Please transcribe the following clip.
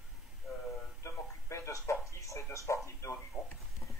de m'occuper de sportifs et de sportifs de haut niveau.